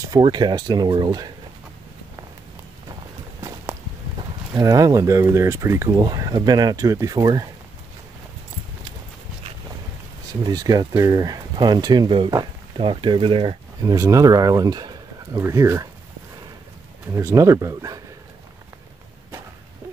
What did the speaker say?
Forecast in the world. That island over there is pretty cool. I've been out to it before. Somebody's got their pontoon boat docked over there. And there's another island over here. And there's another boat.